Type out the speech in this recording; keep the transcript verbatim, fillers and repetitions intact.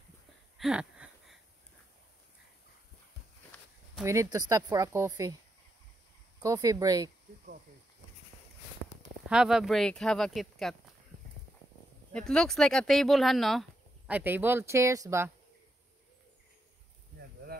We need to stop for a coffee. Coffee break. Have a break. Have a Kit Kat. It looks like a table, han, no? Ay, table, chairs ba? Yeah, but that